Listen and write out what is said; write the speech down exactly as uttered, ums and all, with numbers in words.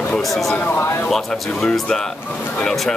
Postseason, a lot of times you lose that, you know,